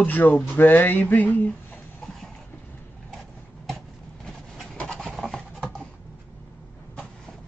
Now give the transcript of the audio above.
Mojo, baby.